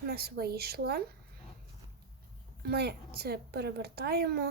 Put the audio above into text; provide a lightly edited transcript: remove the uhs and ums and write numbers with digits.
У нас вийшло. Ми це перевертаємо.